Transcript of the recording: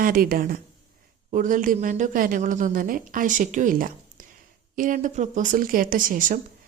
മാരീഡാണ്. കൂടുതൽ ഡിമാൻഡോ കാര്യങ്ങളൊന്നും തന്നെ ആയിഷയ്ക്കും ഇല്ല. ഈ രണ്ട് പ്രപ്പോസൽ കേട്ട ശേഷം